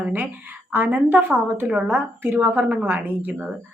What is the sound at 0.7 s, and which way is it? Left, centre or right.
A woman's voice, right.